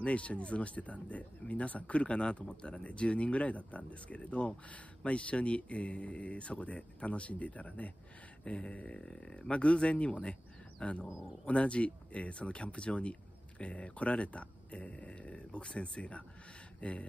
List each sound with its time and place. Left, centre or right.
0.0 s speech: left
8.9 s speech: left